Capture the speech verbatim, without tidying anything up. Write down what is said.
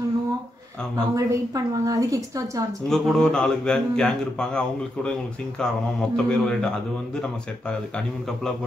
ஆமா. அவங்க வெயிட் பண்ணுவாங்க, அதுக்கு எக்ஸ்ட்ரா சார்ஜ். உங்க கூட ஒரு நாலு கேங் கேங் இருப்பாங்க, அவங்களுக்கு கூட உங்களுக்கு சிங்க் ஆகணும், மொத்த பேர் ஒரே அது வந்து நம்ம செட் ஆகாது. ஹனிமூன் கப்பலா.